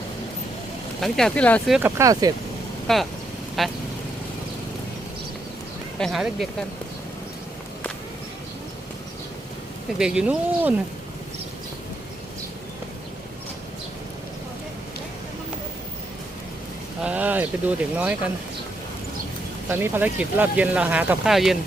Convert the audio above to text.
หลังจากที่เราซื้อกับข้าวเสร็จก็ไปหาเด็กๆกัน เด็กๆอยู่นู่น ไปดูเด็กน้อยกัน ตอนนี้ภารกิจรอบเย็นเราหากับข้าวเย็น